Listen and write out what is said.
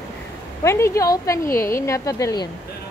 When did you open here in the pavilion?